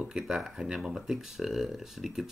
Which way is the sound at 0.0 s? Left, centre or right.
Centre.